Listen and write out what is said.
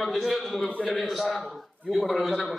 Wake zetu mmekuja na hiyo sako, yuko na wenzako.